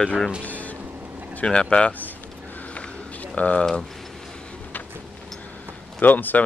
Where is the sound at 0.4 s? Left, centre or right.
Left.